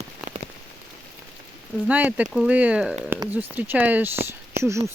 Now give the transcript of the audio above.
Знаєте, коли зустрічаєш чужу